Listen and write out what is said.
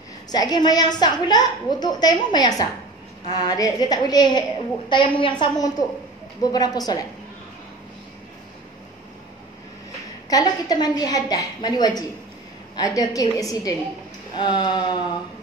Sekejap mayang asar pula, wuduk tayamum mayang asar. Dia tak boleh tayamum yang sama untuk beberapa solat. Kalau kita mandi hadas, mandi wajib, ada kes accident.